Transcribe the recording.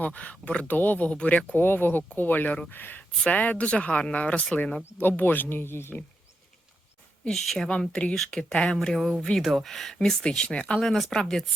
Бордового, бурякового кольору. Це дуже гарна рослина, обожнюю її. І ще вам трішки темряви у відео містичної, але насправді.